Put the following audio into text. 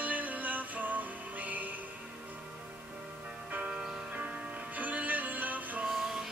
Love on me. Put a little love on.